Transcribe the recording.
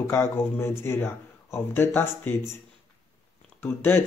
Local Government Area of Delta State to death.